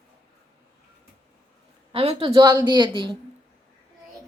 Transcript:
আমি একটু জল দিয়ে দিই।